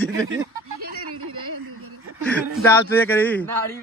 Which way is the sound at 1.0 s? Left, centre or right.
Right.